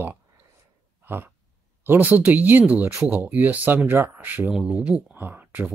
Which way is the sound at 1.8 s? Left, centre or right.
Right.